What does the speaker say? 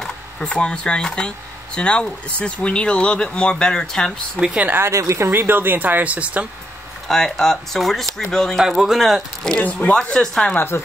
Performance or anything. So now, since we need a little bit more better temps, we can add it. We can rebuild the entire system. Alright, so we're just rebuilding. Alright, we're gonna watch this time lapse.